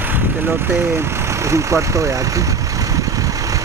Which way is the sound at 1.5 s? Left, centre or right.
Right.